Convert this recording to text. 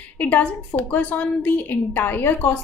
It doesn't focus on the entire cost.